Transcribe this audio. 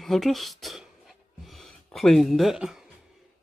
I've just cleaned it.